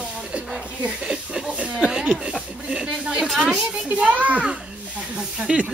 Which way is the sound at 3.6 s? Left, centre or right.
Centre.